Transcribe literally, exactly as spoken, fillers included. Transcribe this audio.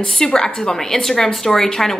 Super active on my Instagram story, trying to